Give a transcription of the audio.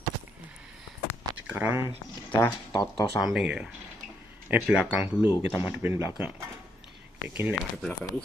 Sekarang kita toto samping ya. Belakang dulu, kita madepin belakang. Kayak gini madep belakang.